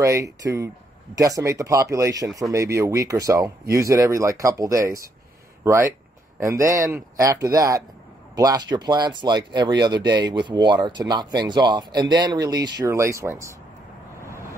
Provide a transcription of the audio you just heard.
To decimate the population for maybe a week or so. Use it every like couple days, right? And then after that, blast your plants like every other day with water to knock things off, and then release your lacewings.